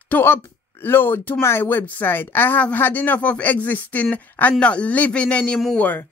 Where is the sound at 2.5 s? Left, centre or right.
Left.